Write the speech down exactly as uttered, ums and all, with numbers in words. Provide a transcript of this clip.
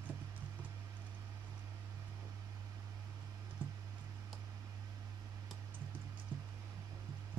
(no speech)